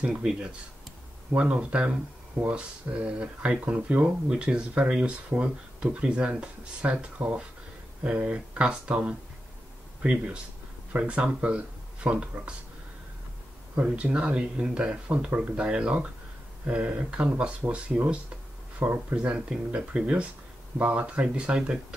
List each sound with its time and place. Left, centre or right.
0.0 s speech: centre
10.0 s speech: centre
13.7 s speech: right